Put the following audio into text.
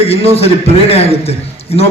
ಇನ್ನೊಂದ್ಸರಿ ಪ್ರೇರಣೆ ಆಗುತ್ತೆ. ಇನ್ನೊಬ್ಬ.